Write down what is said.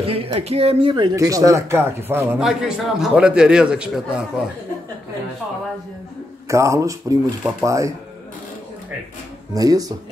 Aqui é a minha velha. Quem está na cá que fala, né? Ai, quem está na Olha a Tereza, que espetáculo, ó. Carlos, primo de papai. Não é isso?